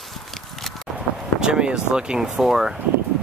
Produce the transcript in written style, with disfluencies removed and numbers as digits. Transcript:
Jimmy is looking for